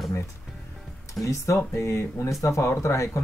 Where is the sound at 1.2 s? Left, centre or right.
Left.